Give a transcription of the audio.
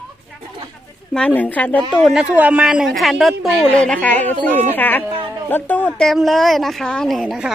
มาหนึ่งคันรถตู้นะทัวร์มาหนึ่งคันรถตู้เลยนะคะ FC นะคะ รถตู้เต็มเลยนะคะนี่นะคะ